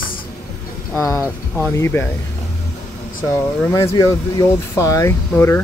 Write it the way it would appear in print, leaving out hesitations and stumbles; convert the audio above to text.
On eBay. So it reminds me of the old Phi motor.